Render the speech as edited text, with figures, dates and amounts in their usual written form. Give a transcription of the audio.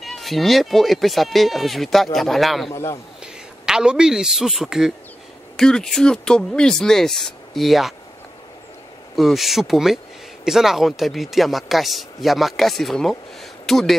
Fumier mpo epesa mpe résultat ya malamu. Alobi lisusu ke culture to business ya chou pommé eza na rentabilité ya makasi, ya makasi vraiment. Tout.